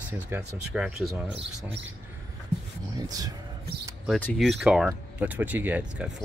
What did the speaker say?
This thing's got some scratches on it, looks like. But it's a used car. That's what you get. It's got